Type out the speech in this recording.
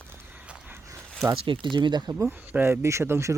তো আজকে একটি জমি দেখাবো, প্রায় 20 শতাংশের।